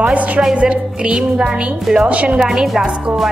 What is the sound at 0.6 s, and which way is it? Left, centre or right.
A woman's voice, right.